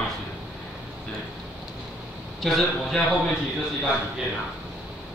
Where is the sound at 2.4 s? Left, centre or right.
Centre.